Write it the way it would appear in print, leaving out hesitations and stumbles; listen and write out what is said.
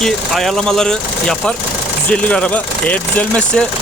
Ayarlamaları yapar. Düzelir araba. Eğer düzelmezse.